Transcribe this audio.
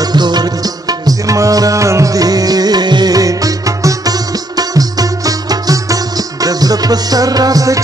تورې ماران دي. د زړه په سر راته.